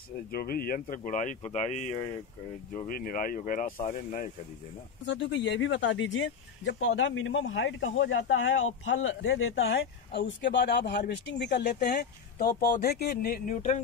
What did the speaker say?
जो भी यंत्र, गुड़ाई खुदाई, जो भी निराई वगैरह सारे नए खरीदे ना। साथियों को ये भी बता दीजिए, जब पौधा मिनिमम हाइट का हो जाता है और फल दे देता है और उसके बाद आप हार्वेस्टिंग भी कर लेते हैं, तो पौधे के न्यूट्रल।